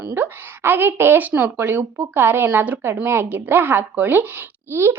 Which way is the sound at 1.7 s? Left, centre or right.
Right.